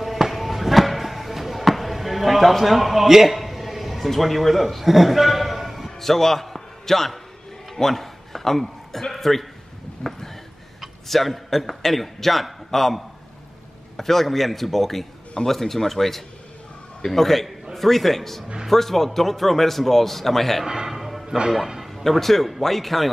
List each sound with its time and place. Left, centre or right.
0.0 s basketball bounce: centre
3.3 s a man's voice: centre
5.9 s music: centre
9.1 s a man's voice: centre
10.0 s a sound: left
11.1 s a man's voice: centre
20.6 s a man's voice: centre
20.9 s music: centre
22.1 s a man's voice: centre